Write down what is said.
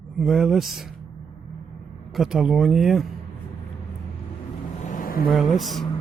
Велес, Каталонія, Велес.